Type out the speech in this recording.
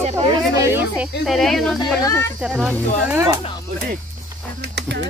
Se dice, pero ellos no conocen chicharrón. Sí.